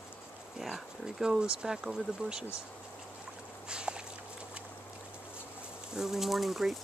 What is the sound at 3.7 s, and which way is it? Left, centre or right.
Walk, centre.